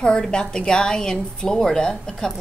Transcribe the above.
Heard about the guy in Florida a couple